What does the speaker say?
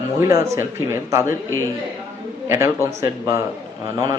মহিলা আছেন, ফিমেল, তাদের এই অ্যাডাল্ট অনসেট বা নন।